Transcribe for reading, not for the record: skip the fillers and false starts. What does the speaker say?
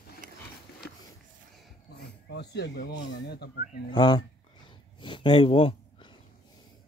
हाँ, नहीं वो।